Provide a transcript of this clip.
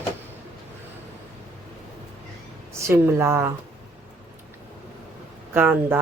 शिमला, कांदा.